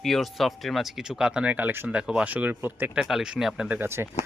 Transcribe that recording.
Pure সফটের মাঝে কিছু কাতানের কালেকশন দেখাবো। আশা করি প্রত্যেকটা কালেকশনই আপনাদের কাছে